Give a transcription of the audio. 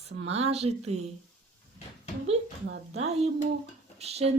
Смажити. Викладаємо пшеницю.